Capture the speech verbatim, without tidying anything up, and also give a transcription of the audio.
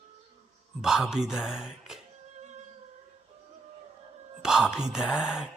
ভাবি দেখ, ভাবি দেখ।